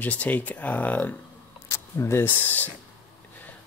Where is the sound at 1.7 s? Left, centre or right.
Left.